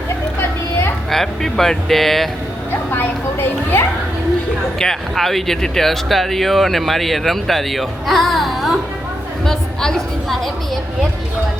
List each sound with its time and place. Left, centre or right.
0.3 s a sound: left
1.1 s speech: centre
2.9 s speech: left
4.8 s a woman's voice: centre